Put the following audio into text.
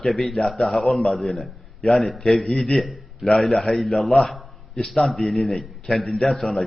Bir ilah daha olmadığını, yani tevhidi, la ilahe illallah, İslam dinini kendinden sonra.